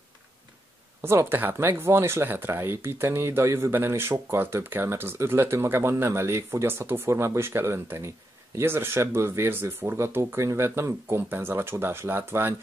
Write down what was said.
Az alap tehát megvan, és lehet ráépíteni, de a jövőben ennél sokkal több kell, mert az ötlet önmagában nem elég, fogyasztható formába is kell önteni. Egy 1000 sebből vérző forgatókönyvet nem kompenzál a csodás látvány.